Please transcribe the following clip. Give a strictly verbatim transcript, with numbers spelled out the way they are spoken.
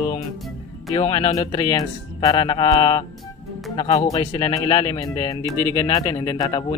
yung ano nutrients para naka nakahukay sila ng ilalim, and then didiligan natin and then tatabunan.